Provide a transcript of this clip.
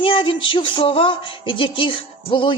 Дня він чув слова, від яких було.